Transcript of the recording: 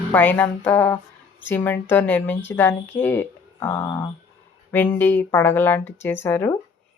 పైనంతా సిమెంట్తో నిర్మించి దానికి వెండి పడగ లాంటిది చేశారు.